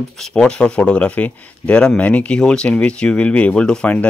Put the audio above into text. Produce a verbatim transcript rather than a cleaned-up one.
Spots for photography. There are many keyholes in which you will be able to find the